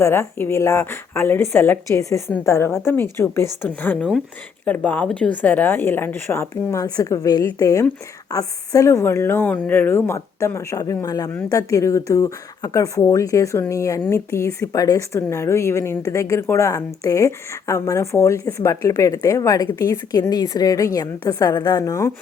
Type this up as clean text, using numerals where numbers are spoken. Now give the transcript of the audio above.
ఇవి ఇలా already select చేసేసిన తర్వాత మీకు చూపిస్తున్నాను. ఇక్కడ బాబు చూసారా, ఇలాంటి షాపింగ్ మాల్స్కి వెళ్తే అస్సలు ఒళ్ళో ఉండడు. మొత్తం ఆ షాపింగ్ మాల్ అంతా తిరుగుతూ అక్కడ ఫోల్డ్ చేసి ఉన్నవి అన్నీ తీసి పడేస్తున్నాడు. ఈవెన్ ఇంటి దగ్గర కూడా అంతే, మనం ఫోల్డ్ చేసి బట్టలు పెడితే వాడికి తీసి కింద ఇసిరేయడం ఎంత సరదానో.